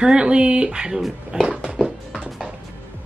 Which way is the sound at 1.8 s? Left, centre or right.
Centre.